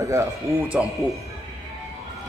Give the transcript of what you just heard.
那个服务总部。